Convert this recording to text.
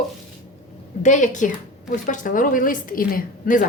Деякі, ось бачите, лавровий лист і не.